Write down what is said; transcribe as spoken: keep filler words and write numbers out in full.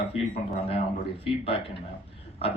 Feel பண்ணுறாங்க, அவங்களுடைய feedback என்ன, அது.